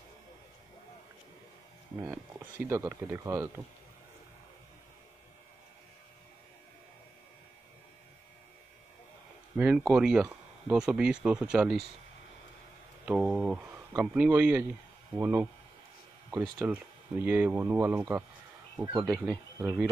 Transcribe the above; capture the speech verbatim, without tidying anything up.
मैं आपको सीधा करके दिखा देता हूँ। मेड इन कोरिया दो सौ बीस दो सौ चालीस। तो कंपनी वही है जी, वोनो क्रिस्टल, ये वोनो वालों का। ऊपर देख लें रवि।